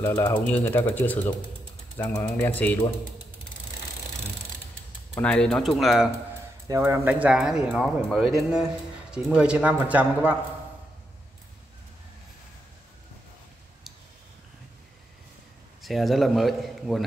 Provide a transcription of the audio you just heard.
Là hầu như người ta còn chưa sử dụng, răng nó đen xì luôn. Con này thì nói chung là theo em đánh giá thì nó phải mới đến 90 trên 5% các bạn. Xe rất là mới, nguồn.